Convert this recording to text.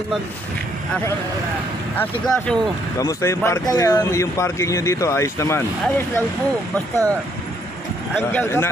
Mag asikaso. Kamusta yung parking nyo dito? Ayos naman. Ayos lang po, basta andyan ka.